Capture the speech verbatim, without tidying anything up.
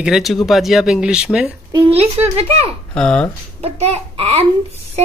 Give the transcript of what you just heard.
लिख रहे चीकू पाजी आप इंग्लिश में? इंग्लिश में पता है? हाँ। पता है एम।